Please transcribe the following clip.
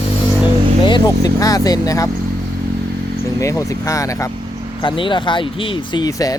1เมตร65เซนนะครับ1เมตร65นะครับ คันนี้ราคาอยู่ที่